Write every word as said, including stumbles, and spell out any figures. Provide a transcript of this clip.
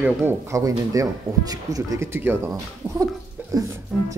려고 가고 있는데요. 오, 집 구조 되게 특이하다.